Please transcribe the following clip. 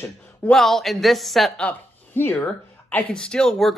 Well, in this setup here, I can still work.